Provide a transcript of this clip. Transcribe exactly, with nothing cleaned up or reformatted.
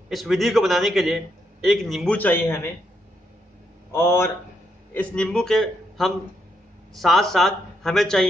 इस विधि को बनाने के लिए एक नींबू चाहिए हमें, और इस नींबू के हम साथ साथ हमें चाहिए।